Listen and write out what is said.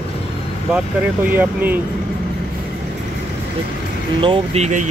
बात करें तो ये अपनी एक नोब दी गई।